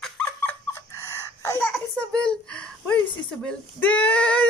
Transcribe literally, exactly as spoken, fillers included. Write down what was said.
Ay, Isabel. Where is Isabel? There!